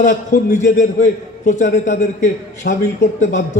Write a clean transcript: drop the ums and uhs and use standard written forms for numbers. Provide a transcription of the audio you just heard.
সারাক্ষণ নিজেদের হয়ে প্রচারে তাদেরকে সামিল করতে বাধ্য।